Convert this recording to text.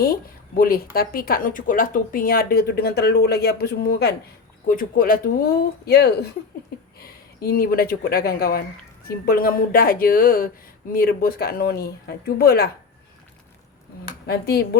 Boleh. Tapi Kak Noh cukuplah topping yang ada tu dengan telur lagi apa semua kan. Cukup-cukup lah tu. Ya. Ini pun dah cukup dah kawan-kawan. Simple dengan mudah je mi rebus Kak Noh ni. Ha, cubalah. Nanti.